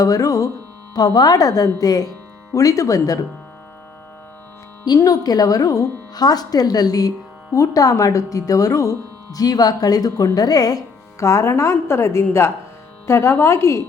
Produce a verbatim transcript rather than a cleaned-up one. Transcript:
ಅವರು ಪವಾಡದಂತೆ ಉಳಿದು ಬಂದರು. ಇನ್ನು ಕೆಲವರು ಹಾಸ್ಟೆಲ್ನಲ್ಲಿ ಊಟ ಮಾಡುತ್ತಿದ್ದವರು ಜೀವ ಕಳೆದುಕೊಂಡರೆ, ಕಾರಣಾಂತರದಿಂದ ತಡವಾಗಿ.